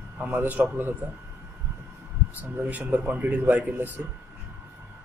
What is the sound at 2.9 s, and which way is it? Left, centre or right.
A man's voice, right.